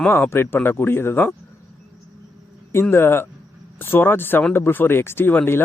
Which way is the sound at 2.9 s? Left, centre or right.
Left.